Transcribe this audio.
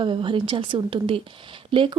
వ్యవహరించాల్సి ఉంటుంది. లేకుంటే.